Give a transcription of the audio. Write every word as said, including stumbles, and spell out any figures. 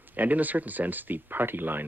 And in a certain sense, the party line.